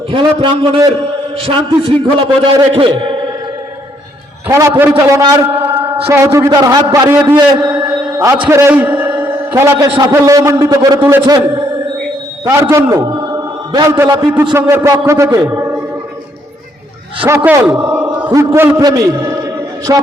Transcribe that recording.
খেলা প্রাঙ্গণের শান্তি শৃঙ্খলা বজায় রেখে খেলা পরিচালনার সহযোগিতার হাত বাড়িয়ে দিয়ে আজকের এই খেলাকে সাফল্যমণ্ডিত করে তুলেছেন, তার জন্য বেলতলা বিদ্যুৎ সংঘের পক্ষ থেকে সকল ফুটবল প্রেমী।